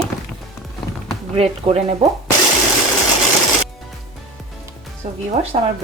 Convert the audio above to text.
Great করে নেব। So viewers, আমার